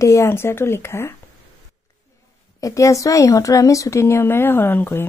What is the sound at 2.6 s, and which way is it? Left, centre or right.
Speech, left.